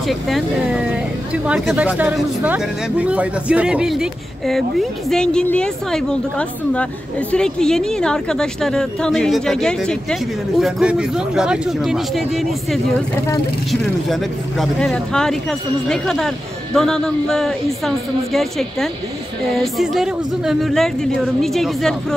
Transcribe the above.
Gerçekten tüm arkadaşlarımızla bunu görebildik. Büyük zenginliğe sahip olduk aslında. Sürekli yeni yeni arkadaşları tanıyınca gerçekten ufkumuzun daha çok genişlediğini hissediyoruz. Efendim? 2000'in üzerinde bir fıkra birikimim. Evet, harikasınız. Ne kadar donanımlı insansınız gerçekten. Sizlere uzun ömürler diliyorum. Nice güzel